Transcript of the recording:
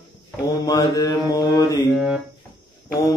Umar Mori.